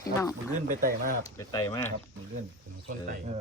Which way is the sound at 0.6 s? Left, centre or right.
Right.